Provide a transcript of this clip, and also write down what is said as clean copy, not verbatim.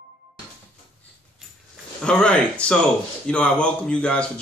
All right, so, you know, I welcome you guys for